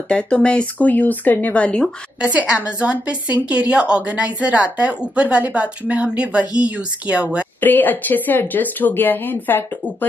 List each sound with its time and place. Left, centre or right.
0.1 s speech: centre
2.2 s a woman's voice: centre
7.6 s speech: left